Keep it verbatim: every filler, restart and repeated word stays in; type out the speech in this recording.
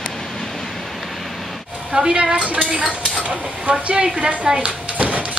扉が閉まります。ご注意ください。